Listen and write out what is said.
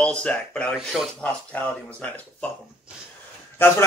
Ballsack, but I showed some hospitality and was nice, but fuck them. That's what